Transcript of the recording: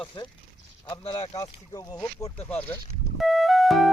আছে, আপনারা কাছ থেকে উপভোগ করতে পারবেন।